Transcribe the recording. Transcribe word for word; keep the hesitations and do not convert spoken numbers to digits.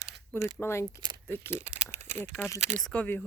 Будуть маленькі такі, як кажуть, ліскові.